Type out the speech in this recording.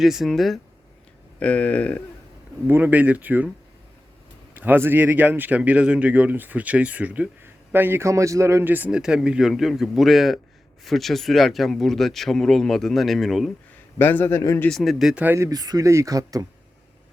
Öncesinde bunu belirtiyorum. Hazır yeri gelmişken biraz önce gördüğünüz fırçayı sürdü. Ben yıkamacılar öncesinde tembihliyorum. Diyorum ki buraya fırça sürerken burada çamur olmadığından emin olun. Ben zaten öncesinde detaylı bir suyla yıkattım.